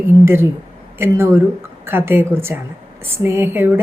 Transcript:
Interview എന്ന ഒരു കഥയെക്കുറിച്ചാണ്. സ്നേഹയുടെ.